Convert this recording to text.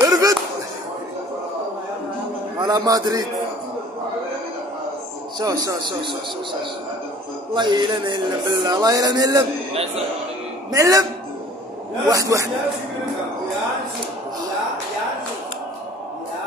ارفد على مدريد. شوف شوف شوف شوف شوف شوف، الله يلا معلم بالله، الله يلا معلم معلم. 1-1.